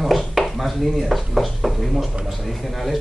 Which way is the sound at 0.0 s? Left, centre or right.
Centre.